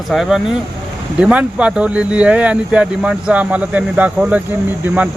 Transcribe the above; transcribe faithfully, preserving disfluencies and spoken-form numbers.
साहेबांनी डिमांड पाठवलेली आहे आणि त्या डिमांडचं आम्हाला त्यांनी दाखवलं की मी डिमांड.